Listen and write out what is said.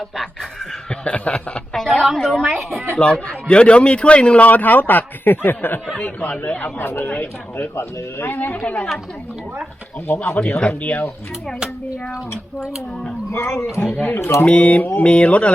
จะลองดูไหม ลองเดี๋ยวมีถ้วยหนึ่งรอเท้าตัก นี่ก่อนเลยเอาก่อนเลยเลยก่อนเลย ไม่เป็นไร ของผมเอาข้าวเหนียวอย่างเดียว ข้าวเหนียวอย่างเดียวถ้วยหนึ่ง มีรสอะไร